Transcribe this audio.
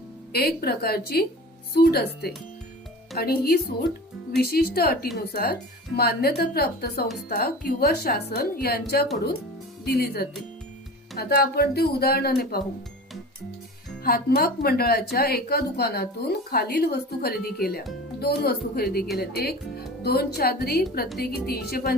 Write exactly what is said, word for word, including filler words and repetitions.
एक प्रकारची सूट असते आणि ही सूट विशिष्ट अटीनुसार मान्यताप्राप्त संस्था किंवा शासन यांच्याकडून दिली जाते. आता आपण ते उदाहरणाने पाहू. हातमाग मंडळाच्या एका दुकानातून खालील वस्तू खरेदी केल्या. दोन वस्तू खरेदी केल्या. एक, दोन चादरी प्रत्येकी तीनशे.